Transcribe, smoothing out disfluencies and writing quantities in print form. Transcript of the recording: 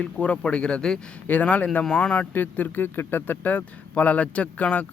கூறப்படுகிறது. இதனால் இந்த மாநாட்டிற்கு கிட்டத்தட்ட பல லட்சக்கணக்கான.